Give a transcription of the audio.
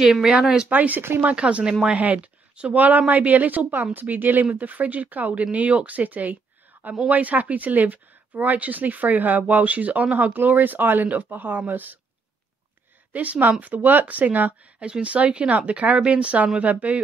Gym, Rihanna is basically my cousin in my head, so while I may be a little bummed to be dealing with the frigid cold in New York City, I'm always happy to live vicariously through her while she's on her glorious island of Bahamas. This month, the Work singer has been soaking up the Caribbean sun with her boo.